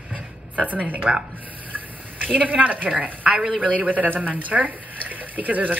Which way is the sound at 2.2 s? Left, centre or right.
Right.